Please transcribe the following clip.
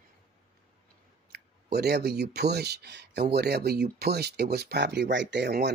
Whatever you push and whatever you pushed, it was probably right there in one.